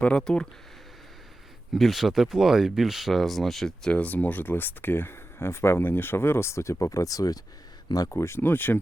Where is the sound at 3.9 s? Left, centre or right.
Centre; by 8.2 s left.